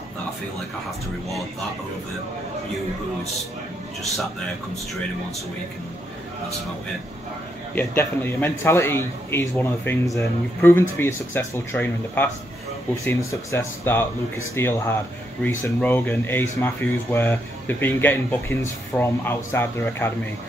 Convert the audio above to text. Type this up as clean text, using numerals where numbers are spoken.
That I feel like I have to reward that over you who's just sat there, comes to training once a week, and that's about it. Yeah, definitely. A mentality is one of the things, and you've proven to be a successful trainer in the past. We've seen the success that Lucas Steele had, Reese and Rogan, Ace Matthews, where they've been getting bookings from outside their academy.